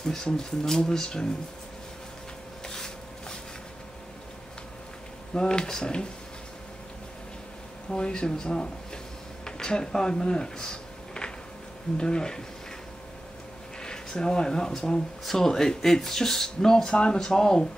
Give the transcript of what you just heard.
With something than others do. There, see? How easy was that? Take 5 minutes and do it. See, I like that as well. So it's just no time at all.